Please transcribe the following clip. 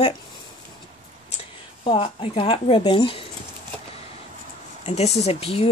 But I got ribbon, and this is a